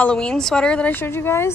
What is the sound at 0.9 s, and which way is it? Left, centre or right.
Speech, left.